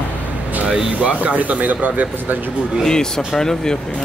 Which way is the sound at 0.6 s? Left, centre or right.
Centre.